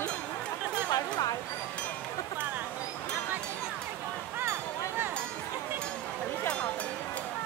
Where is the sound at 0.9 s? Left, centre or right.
Left.